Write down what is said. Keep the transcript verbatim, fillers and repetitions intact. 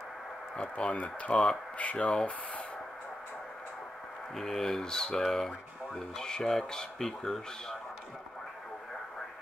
Up on the top shelf is uh, the Shack speakers.